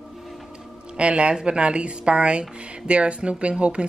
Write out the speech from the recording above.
And last but not least, spying. They are snooping, hoping.